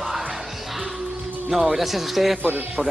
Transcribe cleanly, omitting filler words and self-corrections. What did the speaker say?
No, gracias a ustedes por